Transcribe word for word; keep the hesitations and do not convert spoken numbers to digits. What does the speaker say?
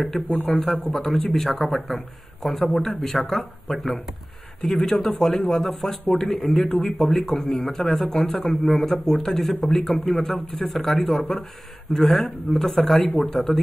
Active port कौन सा है आपको पता होना चाहिए, विशाखापट्टनम। कौन सा पोर्ट है? विशाखापट्टनम। देखिए which of the following was the first port in India to be public company, मतलब ऐसा कौन सा कंपनी मतलब पोर्ट था जिसे पब्लिक कंपनी मतलब जिसे सरकारी तौर पर जो है मतलब सरकारी पोर्ट था। तो।